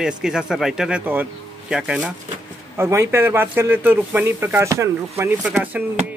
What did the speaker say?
SK Jha sir writer है, तो और क्या कहना। और वहीं पे अगर बात कर ले तो रुक्मणी प्रकाशन में।